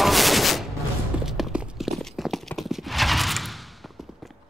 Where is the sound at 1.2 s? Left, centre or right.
Centre.